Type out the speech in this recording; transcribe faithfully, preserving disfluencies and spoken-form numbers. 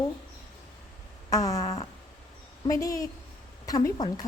อ่า ไม่ได้ ทำให้ผ่อนค